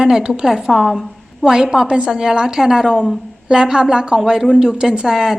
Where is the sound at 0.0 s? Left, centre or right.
Centre.